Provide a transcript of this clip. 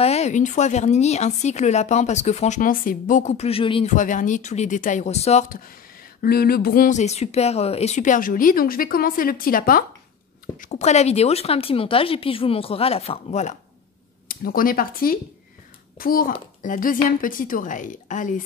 Une fois verni, ainsi que le lapin, parce que franchement, c'est beaucoup plus joli une fois verni, tous les détails ressortent. Le bronze est super joli. Donc, je vais commencer le petit lapin. Je couperai la vidéo, je ferai un petit montage et puis je vous le montrerai à la fin. Voilà. Donc, on est parti pour la deuxième petite oreille. Allez,